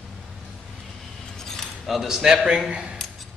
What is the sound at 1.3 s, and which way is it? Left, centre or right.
Cutlery, centre.